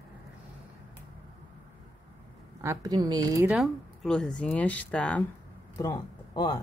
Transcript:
A primeira florzinha está pronta. Ó,